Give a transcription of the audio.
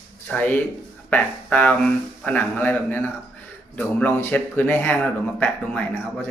ใช้แปะตามผนังอะไรแบบนี้นะครับ เดี๋ยวผมลองเช็ดพื้นให้แห้งแล้วเดี๋ยวมาแปะดูใหม่นะครับว่าจะ